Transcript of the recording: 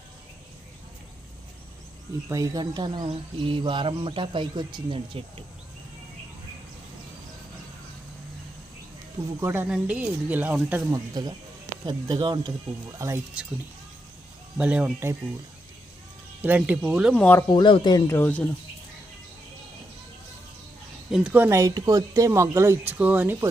ఈ పైకంటాను ఈ వారమ్మట పైకి వచ్చిందండి చెట్టు. పువ్వు కూడానండి ఇది ఇలా ఉంటుంది, ముద్దగా పెద్దగా ఉంటుంది పువ్వు. అలా ఇచ్చుకుని భలే ఉంటాయి పువ్వులు. ఇలాంటి పువ్వులు మోర పువ్వులు అవుతాయండి రోజును. ఎందుకో నైట్కి వస్తే మొగ్గలు ఇచ్చుకో అని.